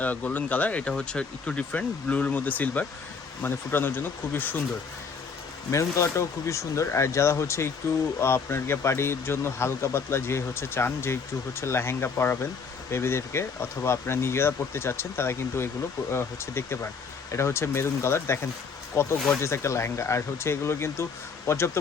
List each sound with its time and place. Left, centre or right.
0.0 s speech: left
5.7 s speech: left